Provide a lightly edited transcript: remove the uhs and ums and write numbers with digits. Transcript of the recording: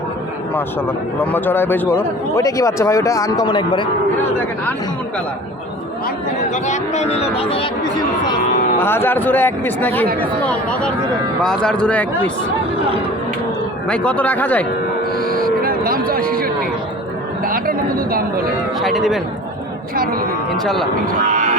মাশাআল্লাহ, লম্বা চড়াই বেশ বড়। ওইটা কি বাচ্চা ভাই? ওটা আনকমন একবারে। দেখেন, আনকমন কালার। বাজার জুড়ে এক পিস নাকি? বাজার জুড়ে এক পিস। ভাই, কত রাখা যায়? এটা দাম চাওয়া 66, 58 মতো দাম বলে। 60-এ দিবেন? 60 হলে দেবো। ইনশাল্লাহ।